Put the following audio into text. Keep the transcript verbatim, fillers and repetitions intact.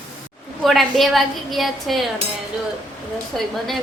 પોણા બે વાગી ગયા છે અને જો રસોઈ બને.